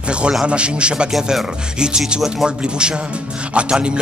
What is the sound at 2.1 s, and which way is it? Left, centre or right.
Speech, right.